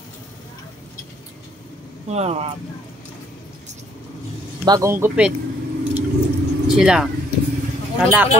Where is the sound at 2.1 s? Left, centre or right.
Right.